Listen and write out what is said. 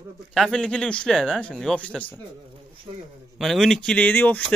Kafelni kelib ushlaydi, ha, shuni yopishtirsa. Ushlagan mana. Mana 12 kilo edi, yopishtirdi.